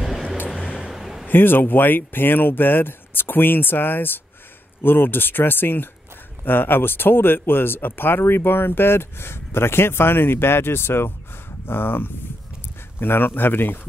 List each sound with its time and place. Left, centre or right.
0.0 s music: centre
0.7 s a sound: centre
1.2 s speech: left